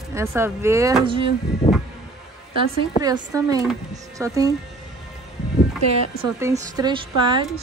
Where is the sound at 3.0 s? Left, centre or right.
Centre.